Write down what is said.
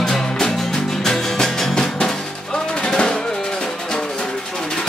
(no speech)